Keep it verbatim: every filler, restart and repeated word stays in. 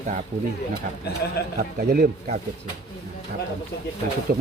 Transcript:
ตาปูนี่นะครับ ครับก็อย่าลืม เก้าเจ็ดสี่ ครับผมสุข